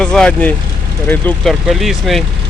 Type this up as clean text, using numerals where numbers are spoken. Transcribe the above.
Задній, редуктор колісний.